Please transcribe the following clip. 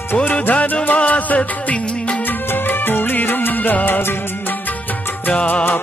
ഒരു ധനുമാസത്തിൻ കുളിരും രാവിൽ.